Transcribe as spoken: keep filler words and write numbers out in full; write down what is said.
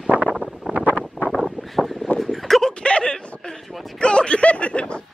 Go get it! Go get it!